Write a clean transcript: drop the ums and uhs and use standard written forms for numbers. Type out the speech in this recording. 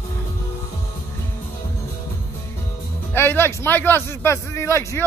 Hey, he likes my glasses better than he likes yours.